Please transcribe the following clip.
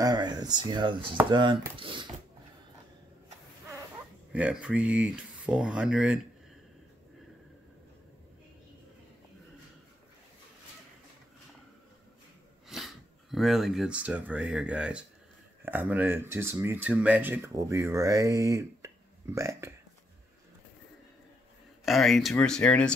Alright, let's see how this is done. We got preheat 400. Really good stuff right here, guys. I'm gonna do some YouTube magic. We'll be right back. Alright, YouTubers, here it is.